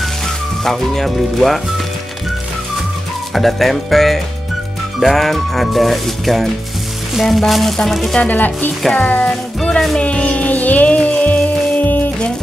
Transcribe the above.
Tahunya beli dua. Ada tempe dan ada ikan. Dan bahan utama kita adalah ikan gurame. Yeay. Dan